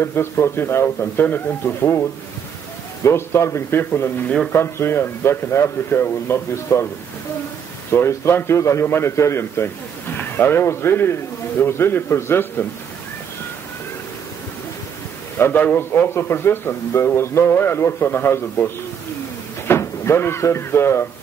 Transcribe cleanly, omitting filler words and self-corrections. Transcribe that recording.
Get this protein out and turn it into food, those starving people in your country and back in Africa will not be starving. So he's trying to use a humanitarian thing. And he was really persistent. And I was also persistent. There was no way I'll work for Anheuser-Busch. And then he said,